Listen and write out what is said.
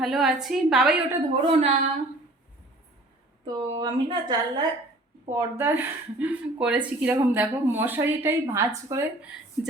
ভালো আছি। বাবাই ওটা ধরো না। তো আমি না জানলায় পর্দা করেছি কীরকম দেখো, মশারিটাই ভাঁজ করে।